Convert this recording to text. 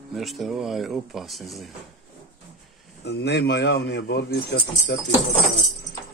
Nešto je ovaj opasno izgleda. Nema javnije borbi, 4 4 godine.